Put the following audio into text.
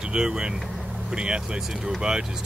To do when putting athletes into a boat is